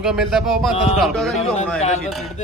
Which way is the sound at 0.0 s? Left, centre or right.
Centre.